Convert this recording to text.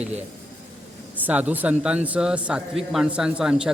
आहे. साधू संतांचं, सात्विक माणसांचं आमच्या.